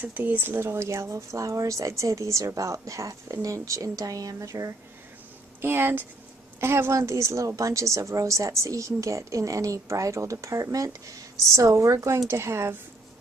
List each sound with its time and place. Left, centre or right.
0.0 s a woman's voice: right
5.6 s speech: right
6.9 s a woman's voice: right